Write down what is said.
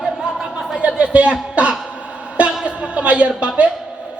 মাথা বাঁচাইয়া দিয়েছে একটা। ডাক দিয়েছে মাইয়ার বাপে।